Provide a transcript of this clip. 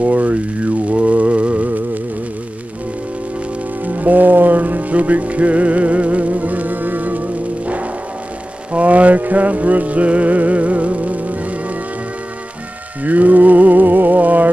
For you were born to be kissed. I can't resist. You are.